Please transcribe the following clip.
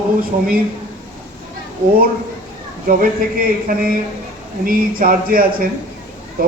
সমীর, ওর জবের থেকে এখানে উনি চার্জে আছেন। তো।